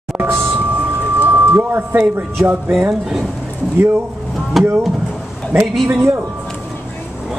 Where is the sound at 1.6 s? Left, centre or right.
Right.